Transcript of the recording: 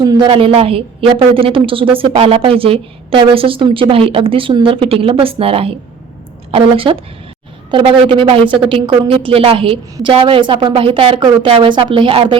सुंदर आलेला आहे. या पद्धतीने तुमचा सुद्धा शेप आला पाहिजे, त्यावेळेसच तुमची बाही अगदी सुंदर फिटिंगला बसणार आहे. आलं लक्षात? तर बघा, इथे मी बाहीचं कटिंग करून घेतलेलं आहे. ज्या वेळेस आपण बाही तयार करू त्यावेळेस आपलं हे अर्धा